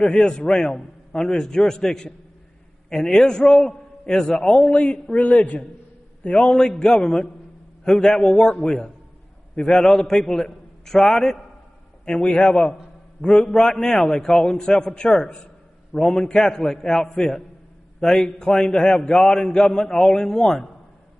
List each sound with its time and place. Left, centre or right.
0.0 s a man's voice: centre
6.3 s a man's voice: centre
9.6 s a man's voice: centre